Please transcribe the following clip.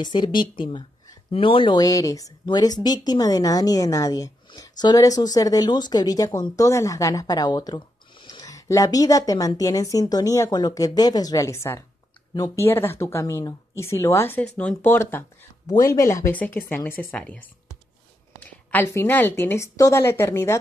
Ser víctima. No lo eres. No eres víctima de nada ni de nadie. Solo eres un ser de luz que brilla con todas las ganas para otro. La vida te mantiene en sintonía con lo que debes realizar. No pierdas tu camino y si lo haces, no importa. Vuelve las veces que sean necesarias. Al final tienes toda la eternidad.